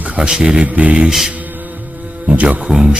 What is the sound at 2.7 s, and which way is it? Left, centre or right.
Speech, centre.